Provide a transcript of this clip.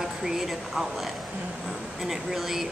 A creative outlet, and it really